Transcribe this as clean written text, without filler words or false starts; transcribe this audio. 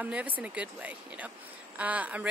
I'm nervous in a good way, you know. I'm